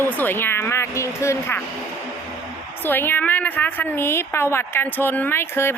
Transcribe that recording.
ดูสวยงามมากยิ่งขึ้นค่ะ สวยงามมากนะคะ คันนี้ประวัติการชนไม่เคย